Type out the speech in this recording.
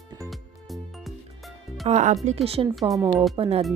ಆ application form open ಆದ.